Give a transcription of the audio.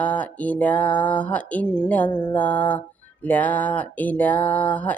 ഇലാഹ ഇല്ലല്ലാഹ്, ലാ ഇലാഹ.